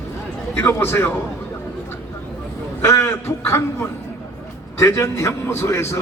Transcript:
이거 보세요. 북한군 대전 형무소에서.